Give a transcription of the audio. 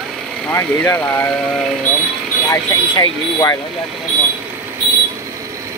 Đó, vậy đó là lai xây xây vậy hoài nó lên cho mọi người.